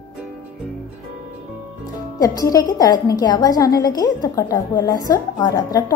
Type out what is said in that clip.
जब जीरे के तड़कने की आवाज़ आने लगे तो कटा हुआ लहसुन और अदरक।